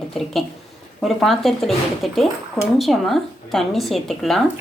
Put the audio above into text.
எடுத்திருக்கேன். ஒரு பாத்திரத்தில் எடுத்துட்டு கொஞ்சமாக தண்ணி சேர்த்துக்கலாம்.